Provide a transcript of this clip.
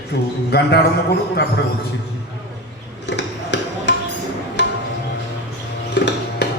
একটু গানটা আরম্ভ করুক, তারপরে বলছি।